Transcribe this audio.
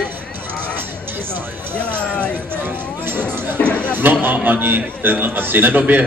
No a ani ten asi nedoběhne.